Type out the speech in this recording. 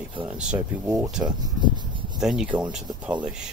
Paper and soapy water. Then you go on to the polish.